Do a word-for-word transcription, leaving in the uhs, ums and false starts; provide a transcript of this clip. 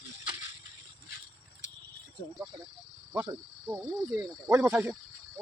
বসো। ওই বসাইছে।